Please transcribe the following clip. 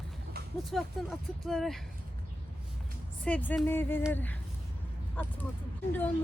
Mutfaktan atıkları, sebze meyveleri atmadım. Şimdi onları